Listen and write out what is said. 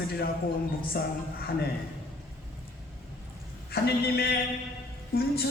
이라고 묵상하네. 하느님의 은총.